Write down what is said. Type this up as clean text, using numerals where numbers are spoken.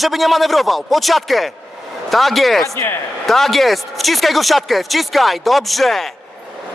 Żeby nie manewrował. Pod siatkę. Tak jest. Tak jest. Wciskaj go w siatkę. Wciskaj. Dobrze.